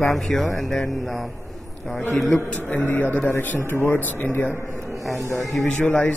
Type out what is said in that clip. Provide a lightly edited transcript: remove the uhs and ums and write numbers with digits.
Swam here and then he looked in the other direction towards India, and he visualized.